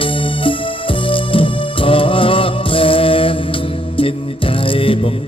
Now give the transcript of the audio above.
ขอแฟนเห็นใจผม